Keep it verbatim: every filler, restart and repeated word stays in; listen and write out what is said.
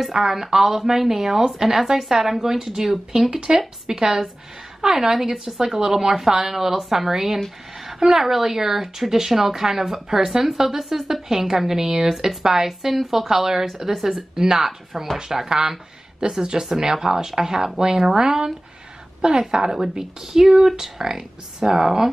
On all of my nails, and as I said, I'm going to do pink tips because I don't know, I think it's just like a little more fun and a little summery, and I'm not really your traditional kind of person. So this is the pink I'm gonna use. It's by Sinful Colors. This is not from wish dot com. This is just some nail polish I have laying around, but I thought it would be cute. All right, so.